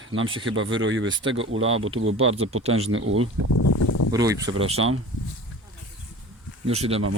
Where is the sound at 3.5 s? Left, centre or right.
Left.